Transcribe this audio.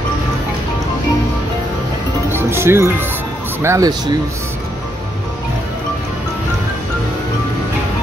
Some shoes, smelly shoes.